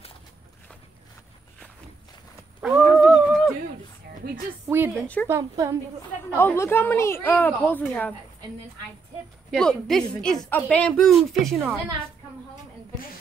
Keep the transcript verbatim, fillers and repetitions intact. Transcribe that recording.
Dude, we just We adventure? Bum, bum. Oh, look how many uh, poles we have. And then I tipped. Yes, look, this is a bamboo fishing rod. And then I have to come home and finish.